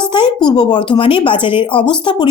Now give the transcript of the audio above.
অবস্থায় পূর্ব বর্ধমানে বাজারের অবস্থা।